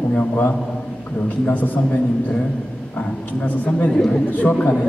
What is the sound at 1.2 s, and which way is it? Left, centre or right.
Speech, left.